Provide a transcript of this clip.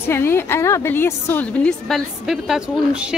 يعني أنا بان ليا ال solde بالنسبة للصبيبطات والمشات.